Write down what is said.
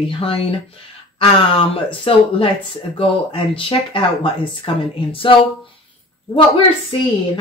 Behind. So let's go and check out what is coming in. So what we're seeing.